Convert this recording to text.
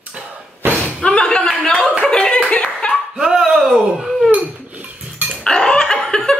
Oh my god, my nose. Oh!